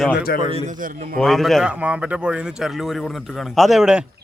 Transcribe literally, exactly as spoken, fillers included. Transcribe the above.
മാമ്പറ്റ മാമ്പറ്റ പുഴയിൽ നിന്ന് ചരല് കോരി കൊടുത്തിട്ടാണ്. അതെവിടെ?